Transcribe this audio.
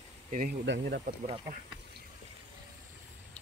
Ini udangnya dapat berapa?